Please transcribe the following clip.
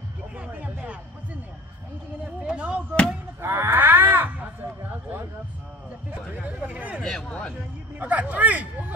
Give me that damn bag. What's in there? Anything in that fish? No, girl. Ain't the Ah! Yeah, one. I got three.